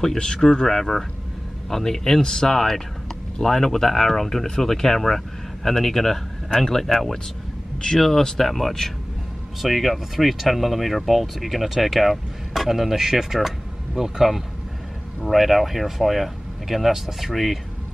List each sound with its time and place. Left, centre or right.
0.0 s speech: centre
8.4 s speech: centre
15.2 s speech: centre